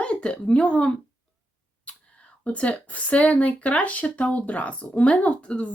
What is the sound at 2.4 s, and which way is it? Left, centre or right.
Speech, left.